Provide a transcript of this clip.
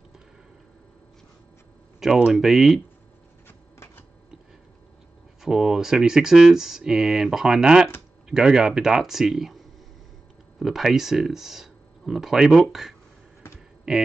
Joel Embiid for the 76ers. And behind that, Goga Bitadze for the Pacers on the playbook.